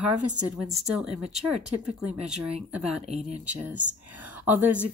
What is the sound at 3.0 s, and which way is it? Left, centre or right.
Speech, right.